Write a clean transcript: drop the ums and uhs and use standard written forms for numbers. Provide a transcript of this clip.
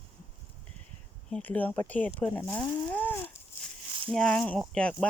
เห็ดเหลืองประเทศเพิ่นน่ะนะ ย่างออกจากบ้าน